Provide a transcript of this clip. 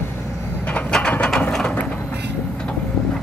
(no speech)